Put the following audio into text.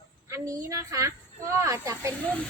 อันนี้นะคะก็จะเป็นรุ่น